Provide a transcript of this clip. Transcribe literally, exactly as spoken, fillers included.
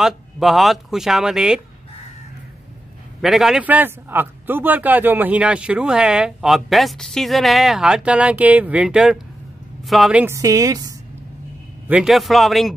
बहुत बहुत खुशामदीद। मेरे गार्डन फ्रेंड्स, अक्टूबर का जो महीना शुरू है और बेस्ट सीज़न है हर तरह के winter flowering seeds, winter flowering।